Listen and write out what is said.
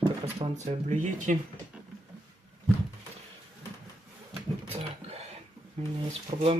Така станція Bluetti. Так, у мене є проблема.